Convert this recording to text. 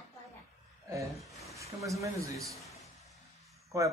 É, acho que é mais ou menos isso. Qual é a